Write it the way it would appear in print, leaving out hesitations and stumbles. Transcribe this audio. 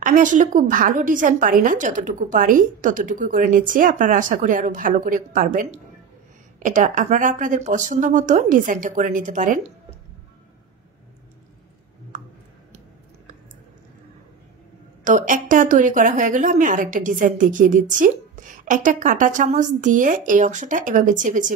আমি আসলে খুব ভালো ডিজাইন পারি না, যতটুকু পারি ততটুকু করে নিচ্ছি। আপনারা আশা করি আরও ভালো করে পারবেন। এটা আপনারা আপনাদের পছন্দ মতো ডিজাইনটা করে নিতে পারেন। তো একটা তৈরি করা হয়ে গেল, আমি আরেকটা ডিজাইন দেখিয়ে দিচ্ছি। একটা কাঁটা চামচ দিয়ে এই অংশটা এভাবে চেপে চেপে।